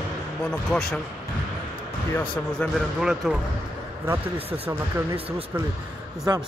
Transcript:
Monokošar i ja sam uznemiren Duletovog. Vratili ste se, ali na kraju niste uspeli. Znam.